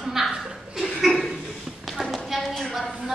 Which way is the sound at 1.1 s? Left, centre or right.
Centre.